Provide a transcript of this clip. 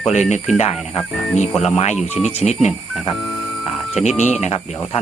ก็เลยนึกขึ้นได้นะครับมีผลไม้อยู่ชนิดหนึ่งนะครับ ชนิดนี้นะครับเดี๋ยวท่าน